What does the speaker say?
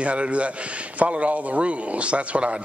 How to do that. Followed all the rules. That's what I